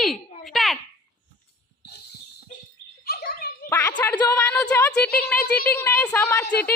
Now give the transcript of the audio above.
Start. પાછળ જોવાનું છે હો, ચીટિંગ નહીં, ચીટિંગ નહીં, સમર ચીટિંગ.